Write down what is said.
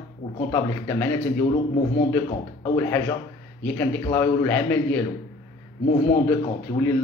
وال comptable اللي خدام معنا تنديروا له mouvement de compte. أول حاجة هي كنديكلاريو له العمل ديالو، mouvement de compte، يولي.